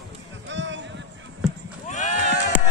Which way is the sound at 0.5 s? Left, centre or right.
Right.